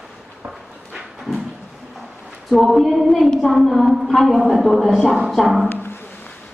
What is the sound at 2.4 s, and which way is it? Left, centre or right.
A woman's voice, centre.